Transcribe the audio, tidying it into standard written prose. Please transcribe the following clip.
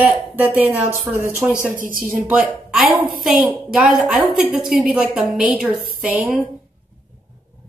That they announced for the 2017 season. But I don't think, guys, I don't think that's going to be like the major thing.